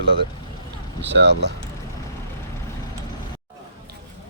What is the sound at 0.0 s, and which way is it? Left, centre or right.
Speech, right.